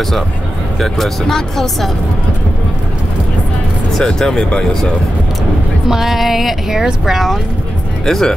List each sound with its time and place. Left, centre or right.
0.7 s speech: centre
3.9 s speech: centre
5.9 s speech: centre
8.0 s speech: centre